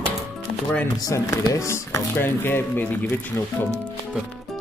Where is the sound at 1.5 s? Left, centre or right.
Left.